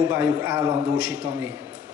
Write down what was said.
Próbáljuk állandósítani.